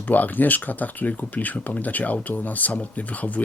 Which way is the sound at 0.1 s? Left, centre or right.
Left.